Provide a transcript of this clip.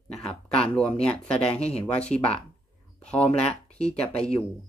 นะครับ การรวมเนี่ยแสดงให้เห็นว่าชิบะ พร้อมและที่จะไปอยู่